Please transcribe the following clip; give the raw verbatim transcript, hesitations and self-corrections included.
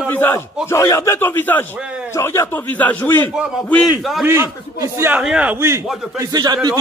Visage. Je regarde bien ton visage. Je regarde ton visage, oui. Oui, oui. Ici, il n'y a rien, oui. Ici, j'habite.